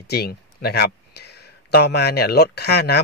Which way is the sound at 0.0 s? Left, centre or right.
Left.